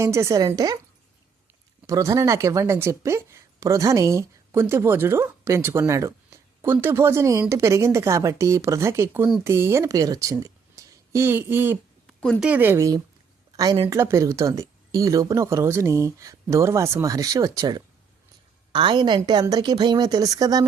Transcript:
ఏం చేశారంటే పృథని నాకు ఇవ్వండి అని చెప్పి పృథని కుంతిభోజుడు పెంచుకున్నాడు. కుంతిభోజుని ఇంటి పెరిగింది కాబట్టి పృథకి కుంతి అని పేరు వచ్చింది. ఈ కుంతీదేవి ఆయన ఇంట్లో పెరుగుతోంది. ఈ లోపున ఒక రోజుని దూర్వాస మహర్షి వచ్చాడు. ఆయన అంటే అందరికీ భయమే తెలుసు కదా.